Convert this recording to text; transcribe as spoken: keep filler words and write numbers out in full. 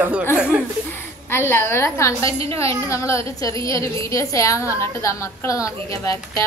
അല്ല, അവരുടെ കണ്ടന്റിന് വേണ്ടി നമ്മൾ ഒരു ചെറിയൊരു വീഡിയോ ചെയ്യാന്ന് പറഞ്ഞിട്ട് ഇതാ മക്കള് നോക്കിക്കാം ബാക്ക്.